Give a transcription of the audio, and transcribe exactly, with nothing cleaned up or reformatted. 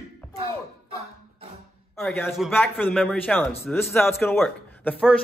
All right, guys, we're back for the memory challenge. So this is how it's gonna work. The first